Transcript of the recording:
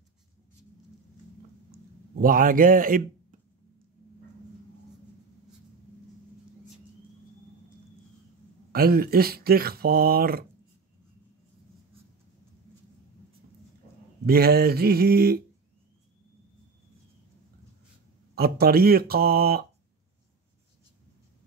وعجائب الاستغفار بهذه الطريقة.